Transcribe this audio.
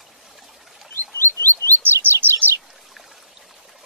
(no speech)